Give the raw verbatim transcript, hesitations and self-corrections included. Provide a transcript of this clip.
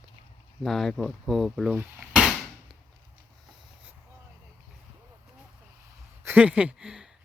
หลายโพดโพปะลุง.